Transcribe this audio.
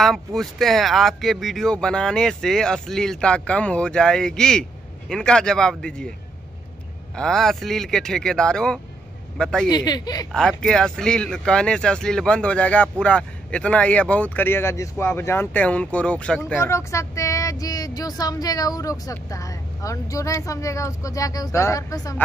हम पूछते हैं, आपके वीडियो बनाने से अश्लीलता कम हो जाएगी? इनका जवाब दीजिए। हाँ, अश्लील के ठेकेदारों बताइए, आपके अश्लील कहने से अश्लील बंद हो जाएगा पूरा? इतना ये बहुत करिएगा, जिसको आप जानते हैं उनको रोक सकते हैं। उनको रोक सकते हैं जी, जो समझेगा वो रोक सकता है और जो नहीं समझेगा उसको जाके उसके घर पे समझ।